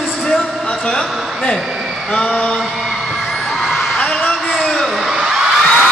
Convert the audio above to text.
있으세요? 아, 저요? 네. I love you.